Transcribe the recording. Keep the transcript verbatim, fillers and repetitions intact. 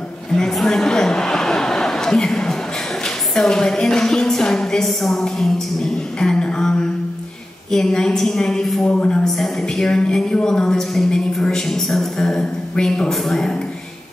And that's not good. You know? So, but in the meantime, this song came to me. And um, in nineteen ninety-four, when I was at the pier, and, and you all know there's been many versions of the rainbow flag.